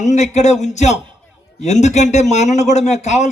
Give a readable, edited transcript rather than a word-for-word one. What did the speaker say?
అన్న ఇక్కడే ఉంచాం. ఎందుకంటే మా అన్నను కూడా మేము కావాలి.